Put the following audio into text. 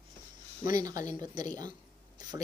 Mo ni nakalindot diri ah. Free.